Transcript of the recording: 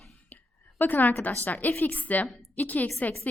Bakın arkadaşlar, fx'i 2x eksi